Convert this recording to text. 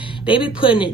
They be putting it